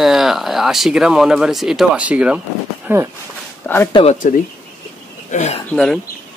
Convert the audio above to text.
80 gram on average, এটাও 80 গ্রাম। হ্যাঁ, আরেকটা বাচ্চা দিই, ধরেন।